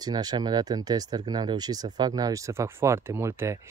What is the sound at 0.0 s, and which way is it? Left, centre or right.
Speech, centre.